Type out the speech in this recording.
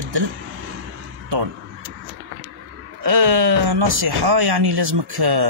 تبدل طول. نصيحة يعني لازمك.